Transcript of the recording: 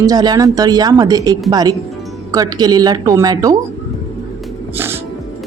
झाल्यानंतर यामध्ये एक बारीक कट केलेला टोमॅटो.